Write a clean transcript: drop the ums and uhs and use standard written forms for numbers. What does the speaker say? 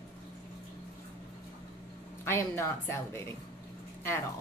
I am not salivating at all.